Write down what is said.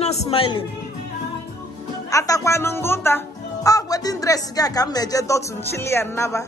Not smiling. Atakwanụ ngụta. Ọ wedding dress gị a ka m meje dọtụ nchili ya nnaba.